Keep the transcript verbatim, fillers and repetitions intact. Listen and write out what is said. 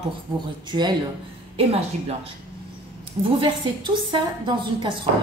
Pour vos rituels et magie blanche. Vous versez tout ça dans une casserole.